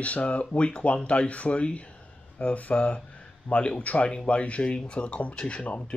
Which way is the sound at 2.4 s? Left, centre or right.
Left.